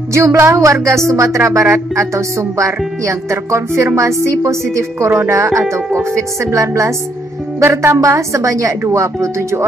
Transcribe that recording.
Jumlah warga Sumatera Barat atau Sumbar yang terkonfirmasi positif corona atau COVID-19 bertambah sebanyak 27